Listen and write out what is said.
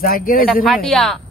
এটা ফাটিয়া।